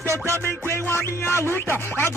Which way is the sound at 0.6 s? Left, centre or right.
Left.